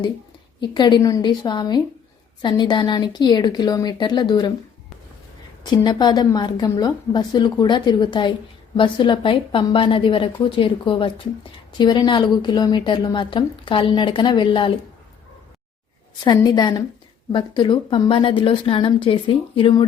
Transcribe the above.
ఇక్కడి నుండి స్వామి సన్నిధానానికి 7 కిలోమీటర్ల దూరం. చిన్నపాదం మార్గంలో బస్సులు కూడా తిరుగుతాయి. బస్సులపై పంబా నది వరకు చేరుకోవచ్చు. చివరి 4 కిలోమీటర్లు మాత్రం కాలినడకన వెళ్ళాలి. సన్నిధానం. భక్తులు పంబా నదిలో స్నానం చేసి ఇరుముడి.